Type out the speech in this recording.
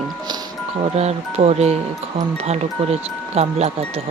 করার পরে এখন ভালো করে গাম লাগাতে হবে।